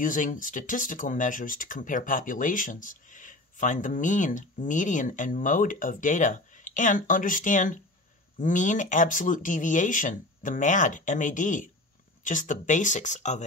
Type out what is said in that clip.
Using statistical measures to compare populations, find the mean, median, and mode of data, and understand mean absolute deviation, the MAD, MAD, just the basics of it.